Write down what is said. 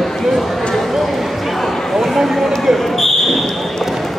What move you want to do?